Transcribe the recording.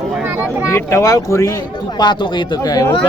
ही टवाळखोरी तू पाहतो का इथं काय?